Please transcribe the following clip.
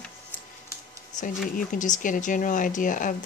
So you can just get a general idea of